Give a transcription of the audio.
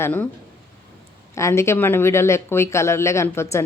అందుకే మన వీడియోలో ఎక్కువ ఈ కలర్లే కనిపించండి.